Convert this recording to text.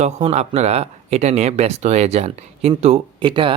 তখন আপনারা এটা নিয়ে ব্যস্ত হয়ে যান। কিন্তু এটা